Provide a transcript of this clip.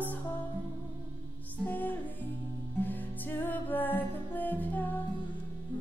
Holes, they lead to a black oblivion.